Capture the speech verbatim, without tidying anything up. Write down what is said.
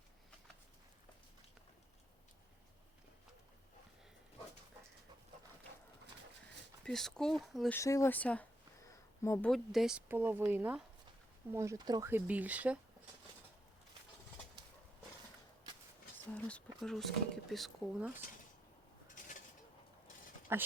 Піску лишилося, мабуть, десь половина, може трохи більше. Зараз покажу, скільки піску у нас. А